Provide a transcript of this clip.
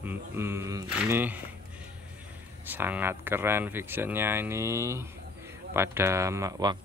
Ini sangat keren Vixion-nya ini pada waktu.